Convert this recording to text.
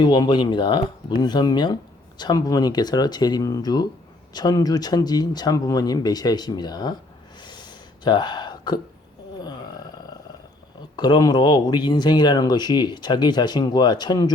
원본입니다. 문선명 참부모님께서 재림주 천주 천지인 참부모님 메시아이십니다. 자, 그러므로 우리 인생이라는 것이 자기 자신과 천주